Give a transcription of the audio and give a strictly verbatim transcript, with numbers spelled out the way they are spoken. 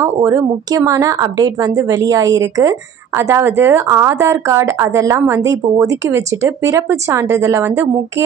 ஒரு முக்கியமான அப்டேட் வந்து வெளியாகிருக்கு. அதாவது ஆதார் கார்டு அதெல்லாம் வந்து இப்போ ஒதுக்கி வச்சுட்டு பிறப்பு சான்றிதழை வந்து முக்கிய.